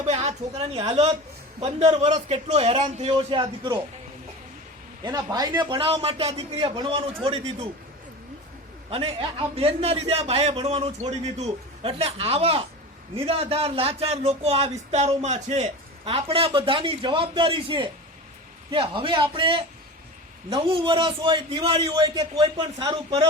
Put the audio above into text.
ભાઈ, આ છોકરાની હાલત, 15 વર્ષ કેટલો હેરાન થયો છે આ દીકરો. એના ભાઈને ભણાવવા માટે આ દીકરીએ ભણવાનું છોડી દીધું અને આ બેનના લીધે આ ભાઈએ ભણવાનું છોડી દીધું. એટલે આવા નિરાધાર લાચાર લોકો આ વિસ્તારોમાં છે. આપણા બધાની જવાબદારી છે કે હવે આપણે નવું વર્ષ હોય, દિવાળી હોય કે કોઈ પણ સારું પરબ.